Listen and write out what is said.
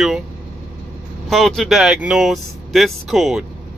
How to diagnose this code.